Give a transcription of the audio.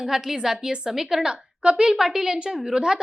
संघातली जातीय समीकरणं कपिल पाटील यांच्या विरोधात.